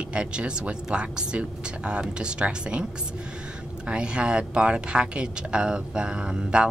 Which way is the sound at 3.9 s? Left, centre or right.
Centre.